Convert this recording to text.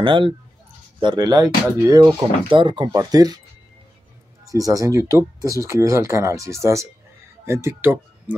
Canal, darle like al video, comentar, compartir. Si estás en YouTube, te suscribes al canal. Si estás en TikTok,